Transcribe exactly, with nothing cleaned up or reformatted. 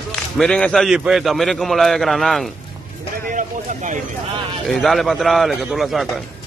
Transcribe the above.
Miren esa jipeta, miren cómo la desgranan. Eh, dale para atrás, dale, que tú la sacas.